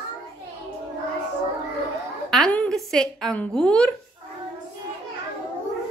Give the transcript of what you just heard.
अंग से अंगूर।